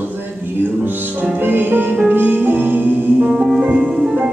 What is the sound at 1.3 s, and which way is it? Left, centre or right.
Music, right.